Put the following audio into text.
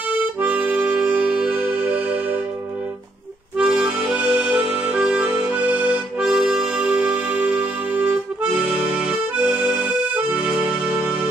(no speech)